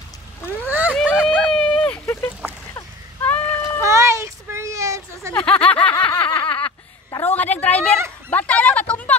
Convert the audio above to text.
Hoy, experience! Taro nga ng driver. Bata na matumba.